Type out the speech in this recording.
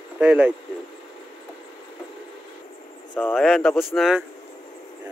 Taillight niya. So, ayan, tapos na.